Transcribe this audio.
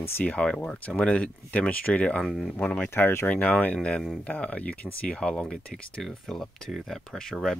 And see how it works. I'm going to demonstrate it on one of my tires right now, and then you can see how long it takes to fill up to that pressure.